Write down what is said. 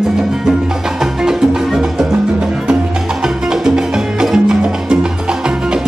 (no speech)